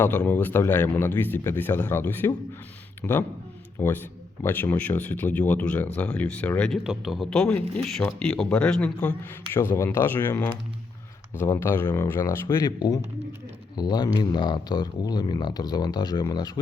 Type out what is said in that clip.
Ми виставляємо на 250 градусів. Да? Ось. Бачимо, що світлодіод уже загорівся ready, тобто готовий. І що? І обережненько, що завантажуємо вже наш виріб у ламінатор. У ламінатор завантажуємо наш виріб.